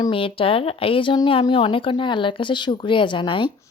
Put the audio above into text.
মেয়েটার। এই জন্যে আমি অনেক অনেক আল্লাহর কাছে শুকরিয়া জানাই।